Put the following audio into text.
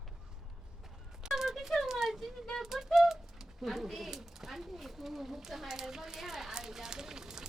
আমাকে মারছিস দেখো তো। আন্টি আন্টি মুখটা মায়ের বলে আর।